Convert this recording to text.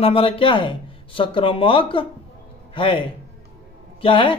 हमारा क्या है? सकर्मक है। क्या है?